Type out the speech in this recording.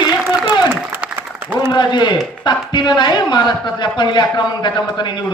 एक मतून ओमराजे ताकदीनं नाही, महाराष्ट्रातल्या पहिल्या क्रमांकाच्या मताने निवडून.